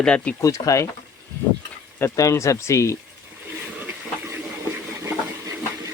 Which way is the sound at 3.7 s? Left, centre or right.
Right.